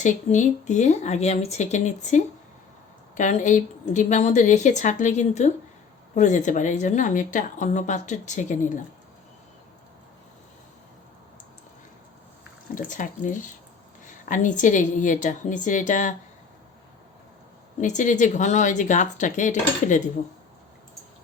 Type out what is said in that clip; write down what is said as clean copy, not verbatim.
ছেঁকনি দিয়ে আগে আমি ছেঁকে নিচ্ছি, কারণ এই ডিব্বার মধ্যে রেখে ছাঁকলে কিন্তু পড়ে যেতে পারে। এই জন্য আমি একটা অন্য পাত্রে ছেঁকে নিলাম। এটা ছাঁকনির আর নিচের এই ইয়েটা, নিচের এই যে ঘন এই যে গাছটাকে, এটাকে ফেলে দিব।